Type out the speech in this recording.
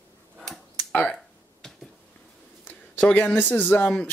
All right. So again, this is